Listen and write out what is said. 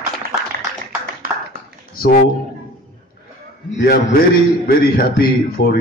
So we are very, very happy for